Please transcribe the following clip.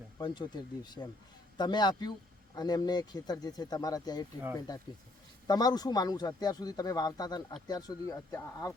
75 દિવસે એમ તમે આપ્યું અને એમને ખેતર જે છે તમારા ત્યાં એ ટ્રીટમેન્ટ આપી છે. તમારું શું માનવું છે? અત્યાર સુધી તમે વાવતા હતા અને અત્યાર સુધી આ